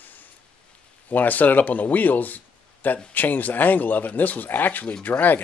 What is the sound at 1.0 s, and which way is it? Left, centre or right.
Speech, left.